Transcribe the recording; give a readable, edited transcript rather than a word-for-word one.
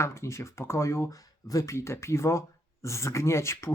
Zamknij się w pokoju, wypij te piwo, zgnieć.